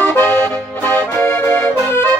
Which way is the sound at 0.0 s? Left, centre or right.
Left.